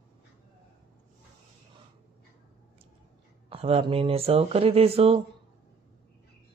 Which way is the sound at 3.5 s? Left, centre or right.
Right.